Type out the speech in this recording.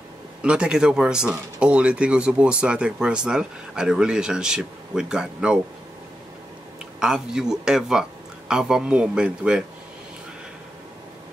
Not take it too personal. Only thing you're supposed to take personal are the relationship with God. Now, have you ever have a moment where